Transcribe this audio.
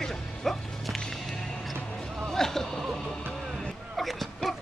Okay.